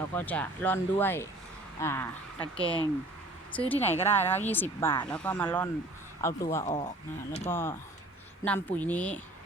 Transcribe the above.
เราก็จะร่อนด้วย ตะแกรงซื้อที่ไหนก็ได้แล้ว20 บาท แล้วก็มาร่อนเอาตัวออกนะแล้วก็ นำปุ๋ยนี้